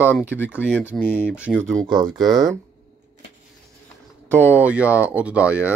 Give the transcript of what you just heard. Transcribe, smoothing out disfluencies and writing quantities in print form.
Stan, kiedy klient mi przyniósł drukarkę, to ja oddaję.